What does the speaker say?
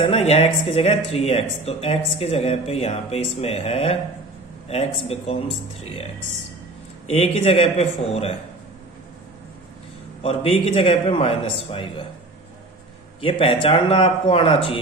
है ना, यहाँ x की जगह 3x, तो x की जगह पे यहाँ पे इसमें है x becomes 3x, a की जगह पे 4 है और b की जगह पे -5 है। ये पहचानना आपको आना चाहिए।